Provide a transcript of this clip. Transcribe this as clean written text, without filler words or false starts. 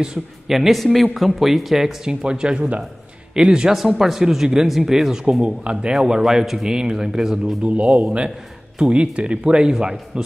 E é nesse meio campo aí que a Xteam pode te ajudar. Eles já são parceiros de grandes empresas como a Dell, a Riot Games, a empresa do LoL, né? Twitter e por aí vai.